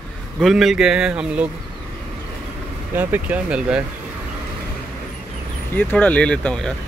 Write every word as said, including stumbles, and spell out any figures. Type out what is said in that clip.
घुल मिल गए हैं हम लोग। यहाँ पे क्या मिल रहा है, ये थोड़ा ले लेता हूँ यार।